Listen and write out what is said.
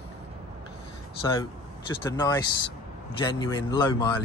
So just a nice, genuine, low mileage.